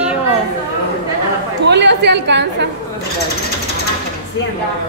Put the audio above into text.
Julio se alcanza.